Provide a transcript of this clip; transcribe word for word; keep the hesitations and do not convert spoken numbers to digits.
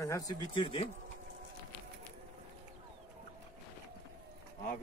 Hepsi bitirdi. Abi.